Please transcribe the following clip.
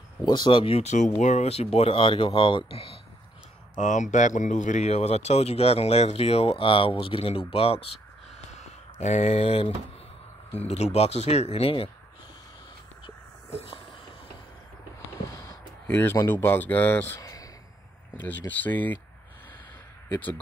What's up, YouTube world? It's your boy, the Audioholic. I'm back with a new video. As I told you guys in the last video, I was getting a new box, and the new box is here and in. Here's my new box, guys. As you can see, it's a